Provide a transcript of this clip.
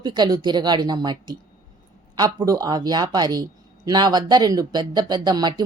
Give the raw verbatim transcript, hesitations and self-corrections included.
గోపికలు తిరగాడిన మట్టి. అప్పుడు ఆ వ్యాపారి, నా వద్ద రెండు పెద్ద పెద్ద మట్టి.